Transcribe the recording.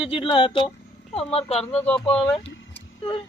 કેટલા હતો? અમાર ઘરનો ચોપો હવે.